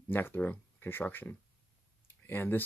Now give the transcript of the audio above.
Neck through construction. And this